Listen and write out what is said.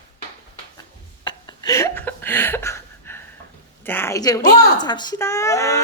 자, 이제 우리는 잡시다.